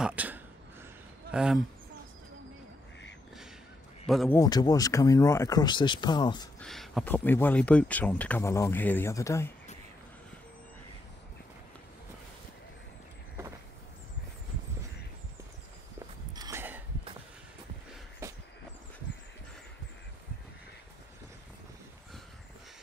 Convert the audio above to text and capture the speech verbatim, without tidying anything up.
Um, but the water was coming right across this path. I put my welly boots on to come along here the other day.